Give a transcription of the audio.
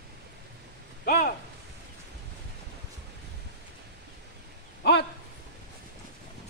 Guard. Mat.